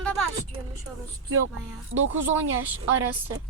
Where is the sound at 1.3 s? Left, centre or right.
Right.